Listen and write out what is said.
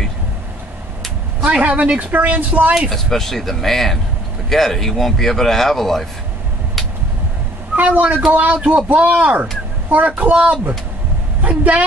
I haven't experienced life. Especially the man. Forget it. He won't be able to have a life. I want to go out to a bar or a club and dance.